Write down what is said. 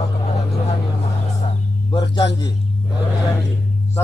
Kepada Tuhan Yang Maha Esa. Berjanji. Berjanji.